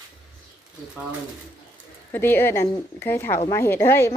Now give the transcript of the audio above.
พอดีเอิ้นอันเคยเฒ่ามาเฮ็ดเฮ้ย